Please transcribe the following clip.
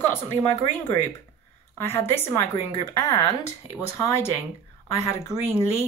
Got something in my green group. I had this in my green group and it was hiding. I had a green leaf.